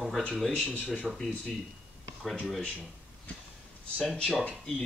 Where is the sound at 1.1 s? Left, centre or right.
Centre.